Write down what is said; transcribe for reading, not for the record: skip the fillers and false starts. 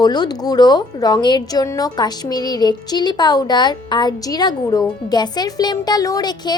হলুদ গুঁড়ো, রঙের জন্য কাশ্মীরি red chilli powder আর জিরা গুঁড়ো। গ্যাসের ফ্লেমটা লো রেখে।